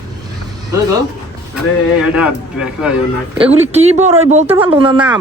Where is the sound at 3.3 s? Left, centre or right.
Centre.